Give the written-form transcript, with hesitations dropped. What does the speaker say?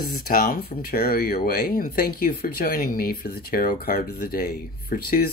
This is Tom from Tarot Your Way, and thank you for joining me for the Tarot Card of the Day for Tuesday.